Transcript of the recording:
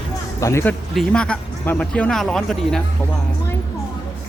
ตอนนี้ก็ดีมากครับมาเที่ยวหน้าร้อนก็ดีนะ เพราะว่า